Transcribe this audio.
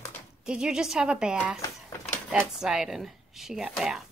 Did you just have a bath? That's Zydn. She got bath.